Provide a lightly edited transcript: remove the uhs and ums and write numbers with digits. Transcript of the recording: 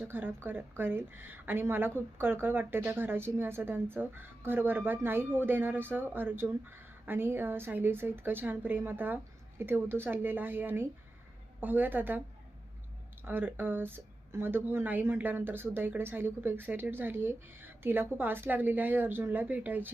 खराब करेल आणि मला खूप कळकळ वाटते त्या घराची. मी असं त्यांचं घर बरबाद नाही होऊ देणार. असं अर्जुन आणि सायलीचं इतकं छान प्रेम आता इथे उतू चाललेलं आहे. आणि पाहूयात आता मधुभाऊ नाही म्हटल्यानंतर सुद्धा इकडे सायली खूप एक्सायटेड झाली आहे. तिला खूप आस लागलेली आहे अर्जुनला भेटायची.